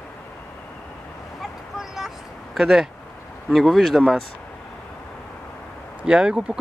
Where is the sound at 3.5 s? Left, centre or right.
Centre.